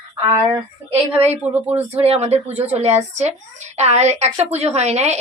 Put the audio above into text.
আর এইভাবেই পূর্বপুরুষ ধরে আমাদের পুজো চলে আসছে। আর 100 পুজো হয় না।